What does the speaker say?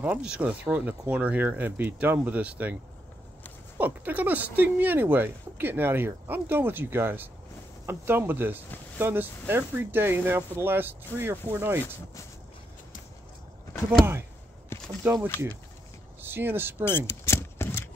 I'm just going to throw it in the corner here and be done with this thing. Look, they're going to sting me anyway. I'm getting out of here. I'm done with you guys. I'm done with this. I've done this every day now for the last 3 or 4 nights. Goodbye. I'm done with you. See you in the spring.